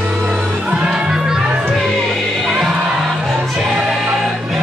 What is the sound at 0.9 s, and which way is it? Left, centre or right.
Music, centre.